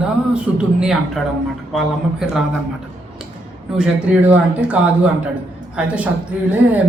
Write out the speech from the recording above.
సుతుణ్ణి అంటాడు అనమాట. వాళ్ళ అమ్మ పేరు రాధ అనమాట. నువ్వు క్షత్రియుడు అంటే కాదు అంటాడు. అయితే క్షత్రియులే.